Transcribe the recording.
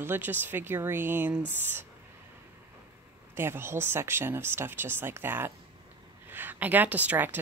Religious figurines. They have a whole section of stuff just like that. I got distracted.